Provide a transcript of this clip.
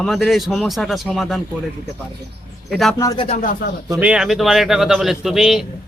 আমাদের এই সমস্যাটা সমাধান করে দিতে পারবেন, এটা আপনার কাছে আমরা আশা রাখছি। আমি তোমার একটা কথা বলি, তুমি